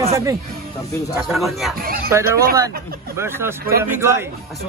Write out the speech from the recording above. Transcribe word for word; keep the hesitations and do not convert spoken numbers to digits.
Champion sa aso. Spider-Woman versus Kuya Migoy.